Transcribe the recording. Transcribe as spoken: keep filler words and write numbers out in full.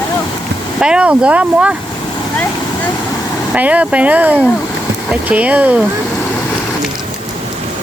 ไปแล้วก็มัว ไปเด้อไปเด้อ ไปเจียว。